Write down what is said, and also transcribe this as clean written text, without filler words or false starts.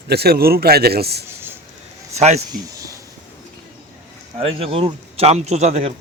দেখছেন গরুটাই দেখেন সাইজ কি, আর এই যে গরুর চামচোচা দেখেন।